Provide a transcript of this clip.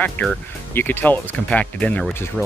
Tractor, you could tell it was compacted in there, which is really